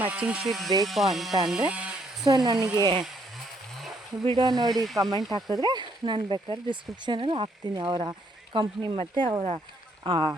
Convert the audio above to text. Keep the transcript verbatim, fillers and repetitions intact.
Matching sheet ಬೇಕು ಅಂತ ಅಂದರೆ, ಸೊ ನನಗೆ ವಿಡಿಯೋ ನೋಡಿ ಕಮೆಂಟ್ ಹಾಕಿದ್ರೆ ನಾನು ಬೇಕಾದ್ರೆ ಡಿಸ್ಕ್ರಿಪ್ಷನಲ್ಲಿ ಹಾಕ್ತೀನಿ ಅವರ ಕಂಪ್ನಿ ಮತ್ತು ಅವರ.